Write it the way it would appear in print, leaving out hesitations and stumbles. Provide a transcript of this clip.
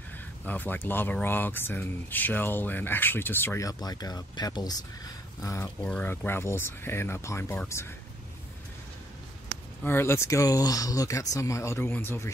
of like lava rocks and shell and actually just straight up like pebbles or gravels and pine barks. All right, let's go look at some of my other ones over